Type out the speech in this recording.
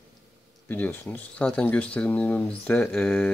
Biliyorsunuz. Zaten gösterimlerimizde.